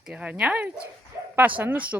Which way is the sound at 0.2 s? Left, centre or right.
Centre.